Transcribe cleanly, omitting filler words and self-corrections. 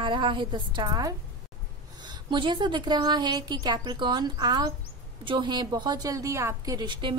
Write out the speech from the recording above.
आ रहा है the star. मुझे ऐसा दिख रहा है कि कैप्रिकॉर्न आप जो हैं बहुत जल्दी आपके रिश्ते में।